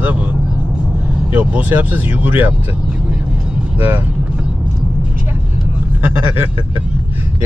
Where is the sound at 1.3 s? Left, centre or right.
Right.